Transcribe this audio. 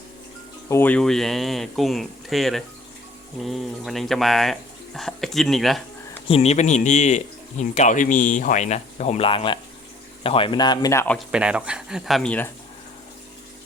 โอ้ยอุ้ยกุ้งเท่เลย นี่มันยังจะมา กินอีกนะ หินนี้เป็นหินเก่าที่มีหอยนะแต่ผมล้างแล้ว แต่หอยไม่น่าออกไปไหนหรอก ถ้ามีนะ